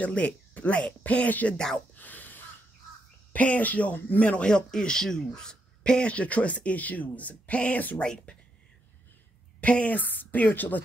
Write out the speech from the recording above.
Your lack, past your doubt, past your mental health issues, past your trust issues, past rape, past spiritual.